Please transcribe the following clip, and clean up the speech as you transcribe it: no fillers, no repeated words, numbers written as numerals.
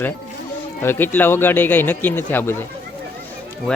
હવે કેટલા વગાડે કઈ નક્કી નથી આ બધે. હું.